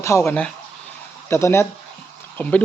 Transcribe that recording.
เท่ากันนะ แต่ตอนนี้ ผมไปดู